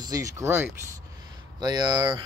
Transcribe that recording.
These grapes, they are